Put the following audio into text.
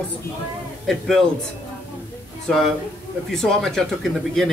It builds. So if you saw how much I took in the beginning,